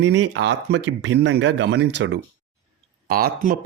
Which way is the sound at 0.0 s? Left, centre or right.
Right.